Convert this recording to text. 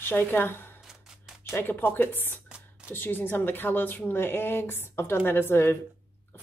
Shaker pockets, just using some of the colours from the eggs. I've done that as a